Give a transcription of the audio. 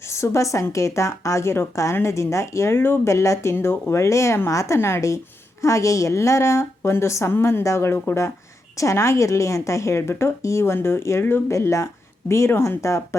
ಶುಭ ಸಂಕೇತ ಆಗಿರೋ ಕಾರಣದಿಂದ ಎಳ್ಳು ಬೆಲ್ಲ ತಿಂದು ಒಳ್ಳೆಯ ಮಾತನಾಡಿ, ಹಾಗೆ ಎಲ್ಲರ ಒಂದು ಸಂಬಂಧಗಳು ಕೂಡ ಚೆನ್ನಾಗಿರಲಿ ಅಂತ ಹೇಳಿಬಿಟ್ಟು ಈ ಒಂದು ಎಳ್ಳು ಬೆಲ್ಲ ಬೀರುವಂಥ.